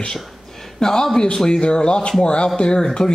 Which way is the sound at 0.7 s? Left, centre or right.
Centre.